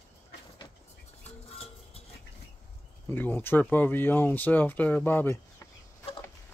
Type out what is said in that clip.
You gonna trip over your own self there, Bobby?